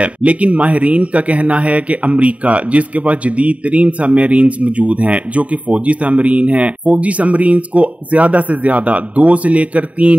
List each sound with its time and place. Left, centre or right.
0.0 s a man's voice: right